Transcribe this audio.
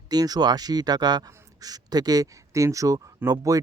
380 টাকা থেকে 390।